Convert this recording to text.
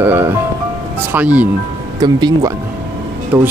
餐饮跟宾馆都。